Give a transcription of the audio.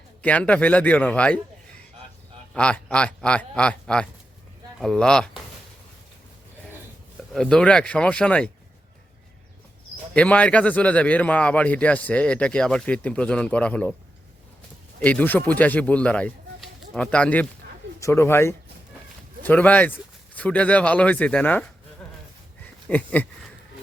ক্যানটা ফেলে দিও না ভাই। আয় আয় আয় আয় আয়, আল্লাহ, দৌড়াক, সমস্যা নাই। এ মায়ের কাছে চলে যাবে। এর মা আবার হেঁটে আসছে, এটাকে আবার কৃত্রিম প্রজনন করা হলো এই 285 বুল দ্বারাই। আমার তানজিব ছোট ভাই, ছোট ভাই ছুটে যাওয়া ভালো হয়েছে, তাই না?